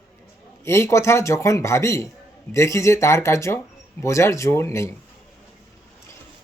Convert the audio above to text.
এই কথা যখন ভাবি, দেখি যে তার কার্য বোঝার জো নেই।